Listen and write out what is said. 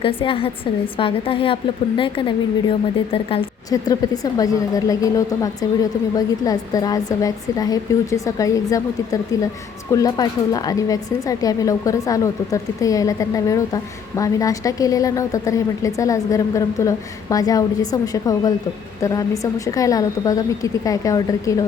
कसे आहात सगळे? स्वागत आहे आपलं पुन्हा एका नवीन व्हिडिओमध्ये. तर काल छत्रपती संभाजीनगरला गेलो होतो, मागचा व्हिडिओ तुम्ही बघितलाच. तर आज वॅक्सिन आहे. पिहूची सकाळी एक्झाम होती, तर तिला स्कूलला पाठवलं आणि वॅक्सिनसाठी आम्ही लवकरच आलो होतो. तर तिथे यायला त्यांना वेळ होता, मग आम्ही नाश्ता केलेला नव्हता. तर हे म्हटले, चला आज गरम गरम तुला माझ्या आवडीचे समोसे खाऊ घालतो. तर आम्ही समोसे खायला आलो होतो. बघा मी किती काय काय ऑर्डर केलं.